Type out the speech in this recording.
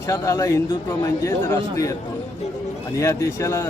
लक्षात आलं, हिंदुत्व म्हणजेच राष्ट्रीयत्व आणि या देशाला.